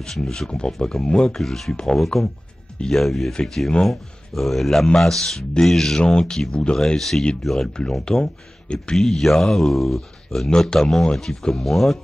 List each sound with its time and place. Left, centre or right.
0.2 s speech: centre
1.3 s speech: centre
1.7 s speech: centre
2.0 s speech: centre
6.8 s speech: centre